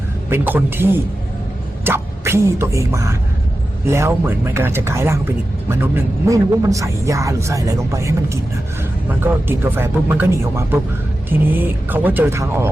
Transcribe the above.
เป็นคนที่ จับพี่ตัวเองมา แล้วเหมือนมันกำลังจะกลายร่างเป็นอีกมนุษย์หนึ่งไม่รู้ว่ามันใส่ยาหรือใส่อะไรลงไปให้มันกินนะมันก็กินกาแฟปุ๊บมันก็หนีออกมาปุ๊บทีนี้เขาก็เจอทางออก